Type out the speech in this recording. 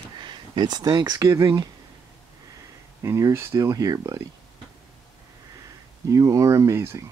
It's Thanksgiving, and you're still here, buddy. You are amazing.